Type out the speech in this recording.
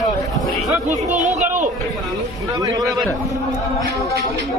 ખુશબુ હું કરું?